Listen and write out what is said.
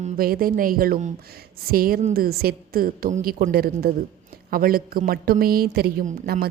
வேதனைகளும் சேர்ந்து செத்து தொங்கிக் கொண்டிருந்தது. அவளுக்கு மட்டுமே தெரியும். நமது.